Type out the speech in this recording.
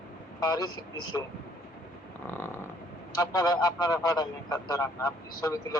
Receipt দিছে। আপনারা আপনারা পাঠাইলেন ধরান না, আপনি ছবি তুলে।